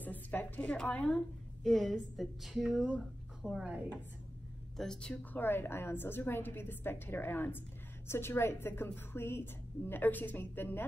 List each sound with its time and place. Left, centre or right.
0.0 s a woman's voice: left; by 3.6 s centre
4.7 s a woman's voice: centre
5.3 s a woman's voice: left